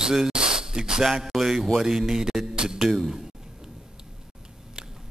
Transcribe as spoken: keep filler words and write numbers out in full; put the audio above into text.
Exactly what he needed to do.